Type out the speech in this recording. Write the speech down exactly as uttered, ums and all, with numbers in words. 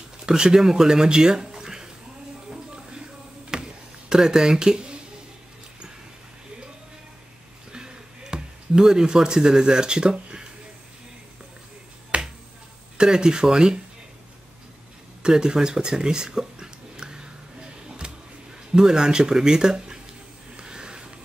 Procediamo con le magie. Tre Tenki, due rinforzi dell'esercito, tre tifoni, tre tifoni spaziale mistico, due lance proibite.